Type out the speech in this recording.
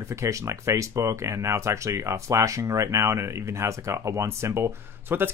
Notification like Facebook, and now it's actually flashing right now, and it even has like a one symbol. So what that's